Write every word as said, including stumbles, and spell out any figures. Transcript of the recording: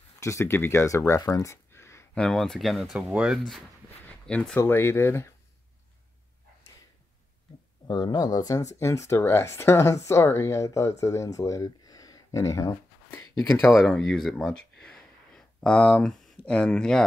Just to give you guys a reference. And once again, it's a Woods insulated. Or no, that's in Insta-Rest. Sorry, I thought it said insulated. Anyhow, you can tell I don't use it much. Um, and yeah.